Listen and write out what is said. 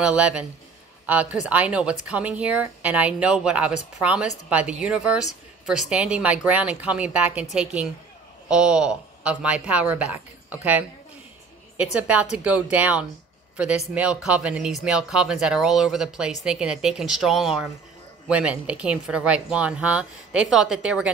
11. Because I know what's coming here, and I know what I was promised by the universe for standing my ground and coming back and taking all of my power back, okay? It's about to go down for this male coven and these male covens that are all over the place thinking that they can strong arm women. They came for the right one, huh? They thought that they were going